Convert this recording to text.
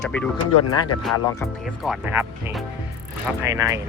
จะไปดูเครื่องยนต์นะ เดี๋ยวพาลองขับ test ก่อนนะครับนี่ ภาพภายใน